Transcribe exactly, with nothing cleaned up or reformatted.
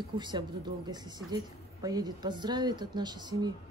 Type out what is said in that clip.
Вся буду долго, если сидеть. Поедет, поздравит от нашей семьи.